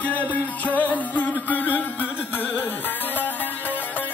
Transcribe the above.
Gelirken bülbülüm bülbül.